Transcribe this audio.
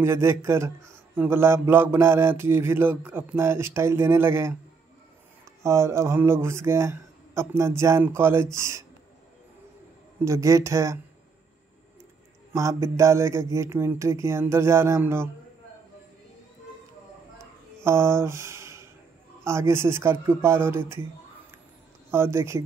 मुझे देखकर उनको लगा ब्लॉग बना रहे हैं तो ये भी लोग अपना स्टाइल देने लगे। और अब हम लोग घुस गए अपना जैन कॉलेज जो गेट है, महाविद्यालय के गेट में एंट्री के अंदर जा रहे हैं हम लोग। और आगे से स्कॉर्पियो पार हो रही थी। और देखिए।